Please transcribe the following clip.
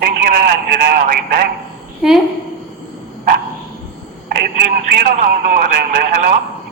എനിക്കിങ്ങനെ അഞ്ജന അറിയണ്ടേ? ഏ? ജിൻസിയുടെ സൗണ്ട് പോലെ ഉണ്ട്. ഹലോ.